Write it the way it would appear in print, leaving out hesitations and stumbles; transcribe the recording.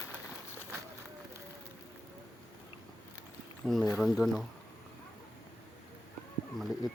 Meron doon, oh. Maliit.